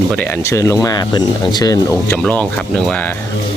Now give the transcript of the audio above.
บ่ได้อัญเชิญลงมาเพิ่นอัญเชิญองค์จำลองครับเนื่องว่า